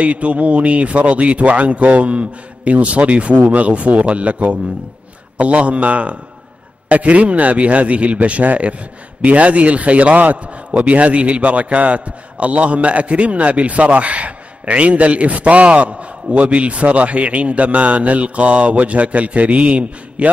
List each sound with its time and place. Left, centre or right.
0.0 s a man's voice: right